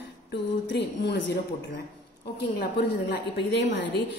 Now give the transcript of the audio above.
2 3 3 0 போட்டுருவேன். ஓகேங்களா? புரிஞ்சுதுங்களா? இப்போ இதே மாதிரி.